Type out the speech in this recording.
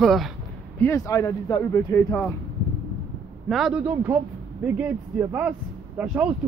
Hier ist einer dieser Übeltäter. Na, du Dummkopf, wie geht's dir? Was? Da schaust du.